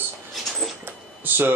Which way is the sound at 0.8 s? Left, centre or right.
Right.